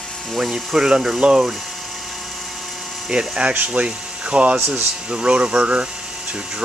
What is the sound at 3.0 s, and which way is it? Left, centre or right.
Speech, centre.